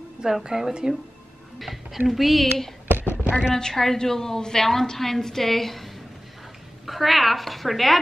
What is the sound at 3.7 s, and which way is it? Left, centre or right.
A woman's voice, centre.